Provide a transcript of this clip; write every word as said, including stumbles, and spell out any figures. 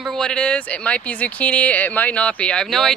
What it is. It might be zucchini, it might not be. I have no idea.